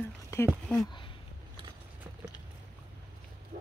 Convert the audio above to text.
되고.